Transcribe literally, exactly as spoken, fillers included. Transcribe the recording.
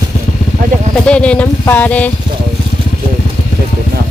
เอาจาก ไปได้ในน้ำปลาเด้ ก็เอาเด้เด้เป็นน้ำ.